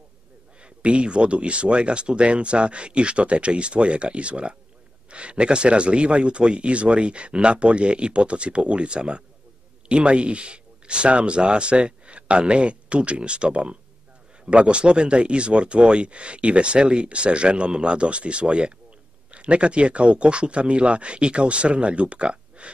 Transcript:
Pij vodu iz svojega studenca i što teče iz tvojega izvora. Neka se razlivaju tvoji izvori napolje i potoci po ulicama. Imaj ih sam za se, a ne tuđin s tobom. Blagosloven da je izvor tvoj i veseli se ženom mladosti svoje. Neka ti je kao košuta mila i kao srna ljupka.